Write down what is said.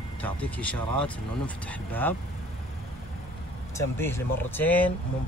تعطيك إشارات انه نفتح الباب، تنبيه لمرتين. ومن.